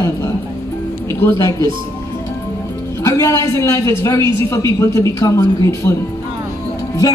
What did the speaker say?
It goes like this. I realize in life it's very easy for people to become ungrateful. Very